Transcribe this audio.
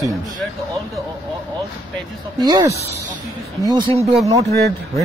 Seems. Have you read all the pages of the Yes. Constitution? You seem to have not read.